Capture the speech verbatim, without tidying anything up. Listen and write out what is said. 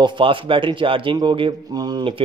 Fast battery charging होगी।